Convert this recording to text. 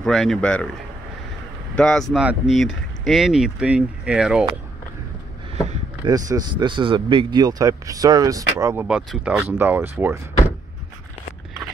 Brand new battery. Does not need anything at all. This is a big deal type of service, probably about $2,000 worth.